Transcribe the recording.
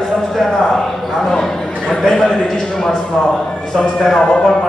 ಸಂಸ್ಥೆನ ನಾನು ಒಂದು ಟೈಮಲ್ಲಿ ರಿಜಿಸ್ಟರ್ ಮಾಡಿಸ್ನೋ, ಈ ಸಂಸ್ಥೆನ ಓಪನ್.